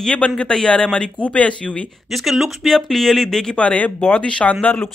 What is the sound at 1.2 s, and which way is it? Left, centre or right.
Speech, left.